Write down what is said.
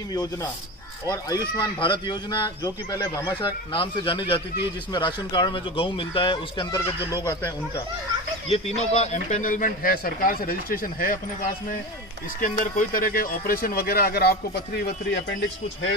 योजना और आयुष्मान भारत योजना जो कि पहले भामाशाह नाम से जानी जाती थी, जिसमें राशन कार्ड में जो गेहूं मिलता है उसके अंतर्गत जो लोग आते हैं उनका, ये तीनों का एम्पेनलमेंट है, सरकार से रजिस्ट्रेशन है अपने पास में। इसके अंदर कोई तरह के ऑपरेशन वगैरह अगर आपको पथरी वथरी अपेंडिक्स कुछ है।